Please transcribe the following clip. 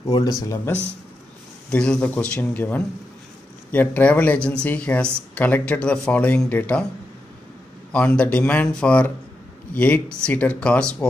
Old syllabus. This is the question given. A travel agency has collected the following data on the demand for 8-seater cars.